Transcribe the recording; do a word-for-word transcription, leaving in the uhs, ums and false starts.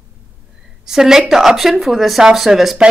Select the option for the self-service payment.